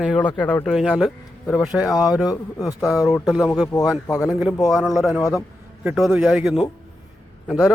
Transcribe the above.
സ്നേഹികളൊക്കെ ഇടപെട്ട് കഴിഞ്ഞാൽ ഒരു പക്ഷേ ആ ഒരു റൂട്ടിൽ നമുക്ക് പോകാൻ, പകലെങ്കിലും പോകാനുള്ളൊരു അനുവാദം കിട്ടുമെന്ന് വിചാരിക്കുന്നു. എന്തായാലും.